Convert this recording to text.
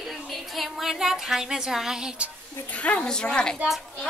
Meet him when the time is right. The time is right.